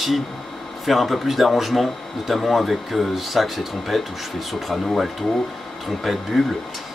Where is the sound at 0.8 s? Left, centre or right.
Centre.